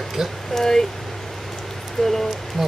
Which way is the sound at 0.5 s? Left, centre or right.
Centre.